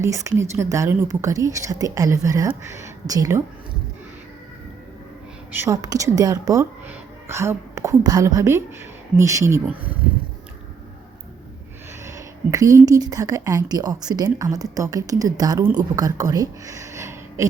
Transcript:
স্কিনের জন্য দারুণ উপকারী, সাথে aloe vera JELO. সব কিছু দেওয়ার পর খুব ভালোভাবে মিশিয়ে নিব। গ্রিন টিতে থাকা অ্যান্টিঅক্সিডেন্ট আমাদের ত্বকের কিন্তু দারুণ উপকার করে।